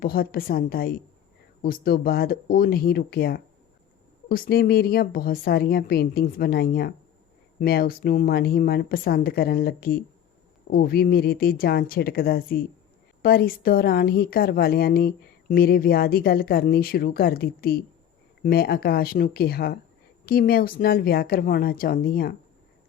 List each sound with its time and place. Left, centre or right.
0.0 s a woman's voice: left